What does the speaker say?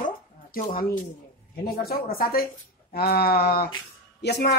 त्यो हामी हेर्ने गर्छौँ र साथै यसमा।